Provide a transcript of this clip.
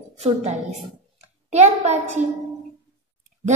47. ત્યાર પછી.